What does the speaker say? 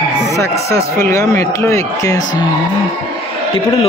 సక్సెస్ఫుల్గా మెట్లు ఎక్కేసాము. ఇప్పుడు.